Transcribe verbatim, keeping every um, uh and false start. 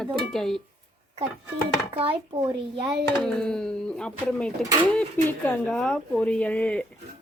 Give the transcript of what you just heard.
கத்திரிக்காய். கத்திரிக்காய் பொரியல். ம், அப்புறமேட்டுக்கு பீர்க்கங்காய் பொரியல்.